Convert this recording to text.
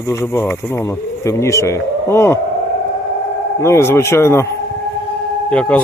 Дуже багато, ну воно темніше. О! Ну і звичайно, яка.